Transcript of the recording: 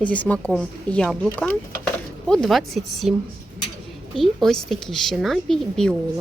Зі смаком яблука по 27. І ось такий ще напій Біола.